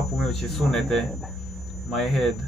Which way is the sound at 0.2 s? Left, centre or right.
Centre.